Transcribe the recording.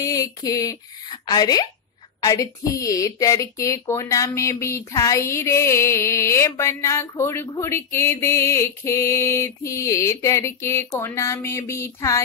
देखे। अरे अरे थिएटर के कोना में बिठाई रे, बन्ना घूर घूर के देखे। थिएटर के कोना में बिठाई।